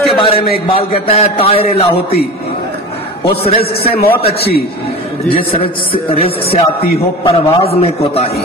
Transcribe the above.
के बारे में इकबाल कहता है, तायर लाहौती उस रिस्क से मौत अच्छी जिस रिस्क से आती हो परवाज में कोताही।